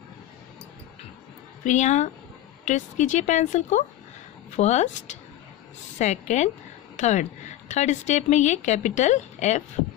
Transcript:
फिर यहाँ ट्रेस कीजिए पेंसिल को, first, second, third. Third step में ये कैपिटल एफ।